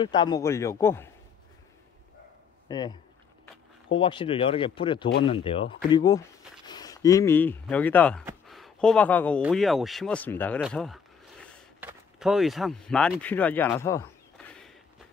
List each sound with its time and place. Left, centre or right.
0.0 s a man's voice: centre
2.7 s a man's voice: centre
8.3 s a sound: centre
9.4 s speech: centre